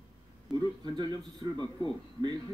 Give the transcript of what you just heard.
무릎 관절염 수술을 받고 매일.